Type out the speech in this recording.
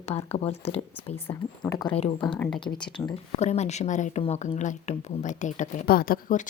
Park പോലത്തെ ഒരു സ്പേസാണ്. ഇവിടെ കുറേ രൂപം ഉണ്ടാക്കി വെച്ചിട്ടുണ്ട്. കുറേ മനുഷ്യന്മാരായിട്ടും മുഖങ്ങളായിട്ടും പൂമ്പാറ്റയായിട്ടൊക്കെ. അപ്പോൾ അതൊക്കെ കുറച്ച്.